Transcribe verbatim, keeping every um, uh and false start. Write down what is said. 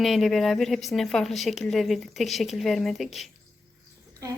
İle beraber hepsine farklı şekilde verdik. Tek şekil vermedik. Evet.